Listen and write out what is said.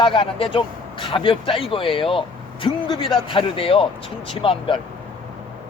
나가는데 좀 가볍다 이거예요. 등급이 다 다르대요. 천차만별.